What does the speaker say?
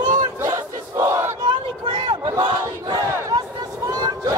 Justice for Molly Graham. Molly Graham. Justice for.